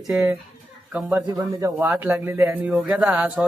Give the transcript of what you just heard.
कंबरची पण त्याच्या वाट लागलेली आहे आणि योग्याचा हा.